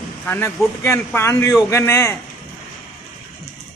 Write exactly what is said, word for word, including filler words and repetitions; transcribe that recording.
थाने गुटके न पान री होगन है।